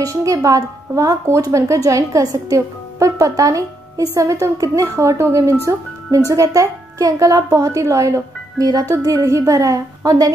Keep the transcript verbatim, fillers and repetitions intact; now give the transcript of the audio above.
के बाद वहाँ कोच बनकर ज्वाइन कर सकते हो, पर पता नहीं इस समय तुम कितने हर्ट हो गए मिंसू। मिंसू कहता है कि अंकल आप बहुत ही लॉयल हो, मेरा तो दिल ही भर आया। और then.